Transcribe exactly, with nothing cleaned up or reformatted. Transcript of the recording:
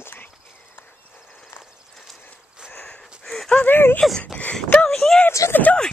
Oh, there he is. Go, he answered the door.